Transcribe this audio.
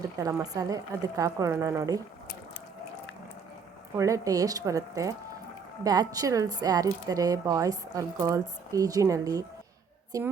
ಇರುತ್ತಲ್ಲ ಮಸಾಲೆ, ಅದಕ್ಕೆ ಹಾಕೊಳ್ಳೋಣ ನೋಡಿ. ಒಳ್ಳೆ ಟೇಸ್ಟ್ ಬರುತ್ತೆ. ಬ್ಯಾಚುಲರ್ಸ್ ಯಾರಿರ್ತಾರೆ, boys R girls, PGನಲ್ಲಿ.